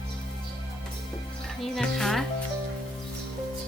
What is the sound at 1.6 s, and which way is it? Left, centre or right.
Music, centre.